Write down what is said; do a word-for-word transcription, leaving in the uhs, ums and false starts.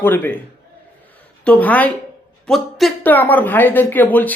করবে। তো ভাই, প্রত্যেকটা আমার ভাইদেরকে বলছি।